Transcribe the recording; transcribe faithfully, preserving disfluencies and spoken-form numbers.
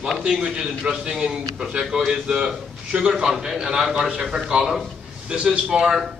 One thing which is interesting in Prosecco is the sugar content, and I've got a separate column. This is for